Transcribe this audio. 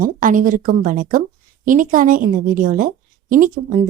அனைவருக்கும் வணக்கம். இன்னைக்கான இந்த வீடியோவில் இன்னைக்கு வந்து